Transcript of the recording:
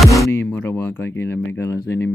No niin, moro vaan kaikille, meikäläisen nimi.